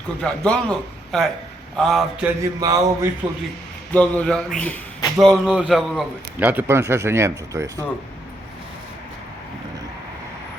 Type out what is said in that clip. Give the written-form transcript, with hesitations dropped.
Tak, dolno, a wtedy mało wyszło tych dolnozaworowych. Ja tu powiem szczerze, nie wiem, co to jest. No.